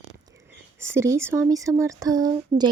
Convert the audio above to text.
Shri Swami Samarth. Jai.